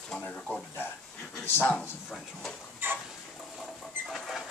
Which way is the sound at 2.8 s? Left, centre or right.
Right.